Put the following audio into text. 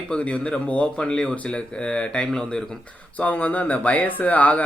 பகுதி வந்து ரொம்ப ஓப்பன்லேயே ஒரு சில டைமில் வந்து இருக்கும். ஸோ அவங்க வந்து அந்த வயசு ஆக